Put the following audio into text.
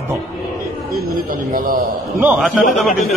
Une minute à Lingala. Non, attendez d'abord.